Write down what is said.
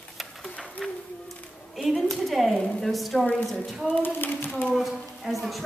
Even today, those stories are told and retold as the